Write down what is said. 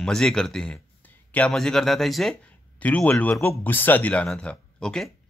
मजे करते हैं। क्या मजे करना था इसे? तिरुवल्लुवर को गुस्सा दिलाना था। ओके।